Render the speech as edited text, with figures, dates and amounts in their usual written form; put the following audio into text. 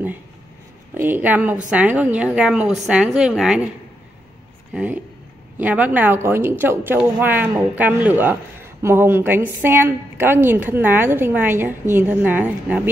Này. Gam màu sáng các nhé, gam màu sáng giúp em gái này. Đấy. Nhà bác nào có những chậu châu hoa màu cam lửa, màu hồng cánh sen, các bác nhìn thân lá giúp Thanh Mai nhé, nhìn thân lá này là biết.